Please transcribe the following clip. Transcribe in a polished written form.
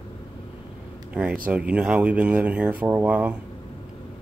Alright, so you know how we've been living here for a while?